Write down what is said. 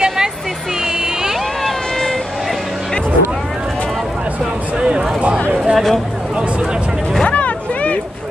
My sissy. That's what I'm saying. I was sitting there trying to get. What up, chick?